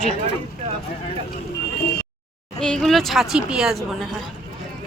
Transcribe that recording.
এইগুলো ছাঁচি পেঁয়াজ মনে হয়।